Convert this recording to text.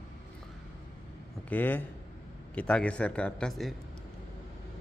Oke, kita geser ke atas ya.